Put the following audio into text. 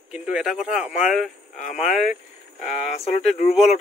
কিন্তু এটা কথা, আমাৰ আচলতে দুৰ্বলতা।